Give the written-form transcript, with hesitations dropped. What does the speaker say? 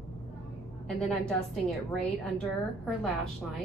And then I'm dusting it right under her lash line.